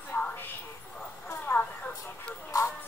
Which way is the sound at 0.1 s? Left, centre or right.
Left.